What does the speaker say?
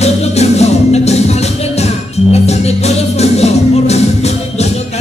Yogyakarta, negeri paling enak, rasane koyo swarga, ora peduli donya.